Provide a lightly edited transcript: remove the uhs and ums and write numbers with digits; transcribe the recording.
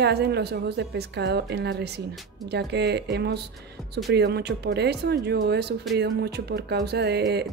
Hacen los ojos de pescado en la resina, ya que hemos sufrido mucho por eso. Yo he sufrido mucho por causa de